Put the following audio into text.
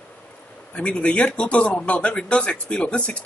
ஐ மீன் இந்த இயர் 2001 வந்து விண்டோஸ் XPல வந்து 60.